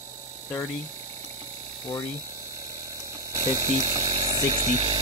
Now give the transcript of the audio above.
30, 40, 50, 60.